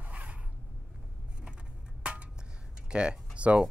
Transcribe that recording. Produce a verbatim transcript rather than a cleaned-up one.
Okay, so.